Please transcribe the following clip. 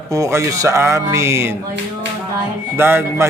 Po kayo sa amin. Kayo dahil Dahil.